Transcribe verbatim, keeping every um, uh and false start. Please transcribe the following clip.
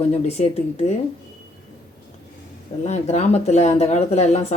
கொஞ்சம் அப்படி சேர்த்துக்கிட்டு, இதெல்லாம் கிராமத்தில் அந்த காலத்தில் எல்லாம்.